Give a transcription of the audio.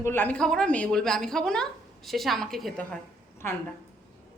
বললে আমি খাবো না, মেয়ে বলবে আমি খাবো না, শেষে আমাকে খেতে হয় ঠান্ডা।